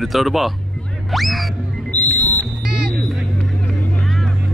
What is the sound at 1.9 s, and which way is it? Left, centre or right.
Music, left.